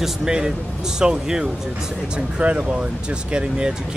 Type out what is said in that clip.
Just made it so huge. It's incredible, and just getting the education.